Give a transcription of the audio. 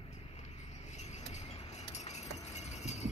(no speech)